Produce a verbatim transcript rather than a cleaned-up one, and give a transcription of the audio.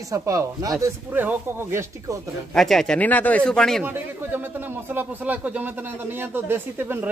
सपाओ ना देश पूरे हो को गेस्टिक को उतना। अच्छा अच्छा निना तो एसु पानी माड़ी को जमेतना मसला फसला को जमेतना निया तो देसी ते बेन।